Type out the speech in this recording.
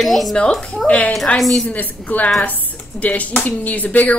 Need milk, and I'm using this glass dish. You can use a bigger